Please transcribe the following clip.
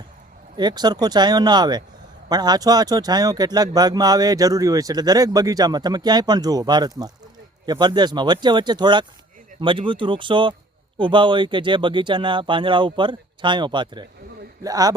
એક સરખો છાંયો ન આવે, પણ આછો આછો છાંયો કેટલાક ભાગમાં આવે એ જરૂરી હોય છે. એટલે દરેક બગીચામાં તમે ક્યાંય પણ જુઓ, ભારતમાં કે પરદેશમાં, વચ્ચે વચ્ચે થોડાક મજબૂત વૃક્ષો ઊભા હોય કે જે બગીચાના પાંદડા ઉપર છાંયો પાથરે. એટલે આ.